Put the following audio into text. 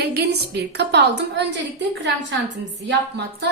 Geniş bir kap aldım. Öncelikle krem şantimizi yapmakla.